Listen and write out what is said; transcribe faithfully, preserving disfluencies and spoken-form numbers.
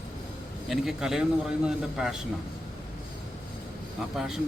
എനിക്ക് കലയെന്ന് പറയുന്നത് എന്റെ പാഷനാണ്. ആ പാഷൻ.